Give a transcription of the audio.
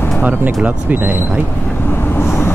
और अपने ग्लव्स भी नए हैं भाई।